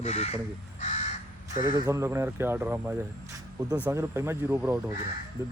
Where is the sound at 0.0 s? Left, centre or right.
Centre.